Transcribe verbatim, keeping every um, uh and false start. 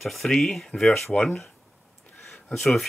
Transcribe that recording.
three, verse one. And so if